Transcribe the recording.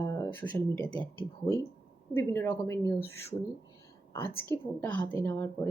Social মিডিয়াতে active হই, বিভিন্ন রকমের নিউজ শুনি। আজকে ফোনটা হাতে নেওয়ার পরে।